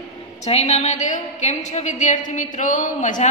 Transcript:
જય મામાદેવ. કેમ છો વિદ્યાર્થી મિત્રો? મજા?